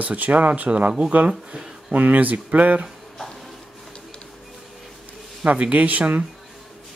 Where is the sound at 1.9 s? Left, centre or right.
Right.